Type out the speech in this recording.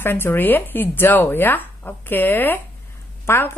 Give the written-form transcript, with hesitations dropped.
Aventurine hijau ya. Oke. Pile.